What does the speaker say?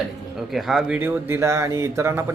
Okay, हा video दिला आणि इतरांना पण.